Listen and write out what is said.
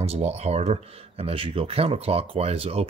A lot harder, and as you go counterclockwise, it opens.